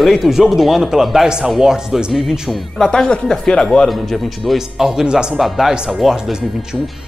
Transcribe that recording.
Eleito o jogo do ano pela DICE Awards 2021. Na tarde da quinta-feira agora, no dia 22, a organização da DICE Awards 2021